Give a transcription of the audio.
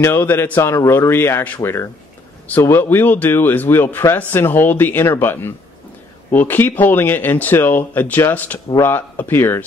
Know that it's on a rotary actuator. So what we will do is we'll press and hold the enter button. We'll keep holding it until adjust ROT appears.